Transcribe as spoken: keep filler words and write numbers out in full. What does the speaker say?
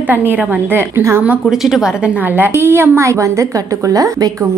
தண்ணீரை வந்து நாம குடிச்சிட்டு வரதுனால பிஎம்ஐ வந்து கட்டுக்குள்ள வைக்குங்க.